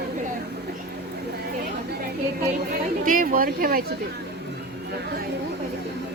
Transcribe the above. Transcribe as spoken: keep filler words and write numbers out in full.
ते वर ठेवायचे ते.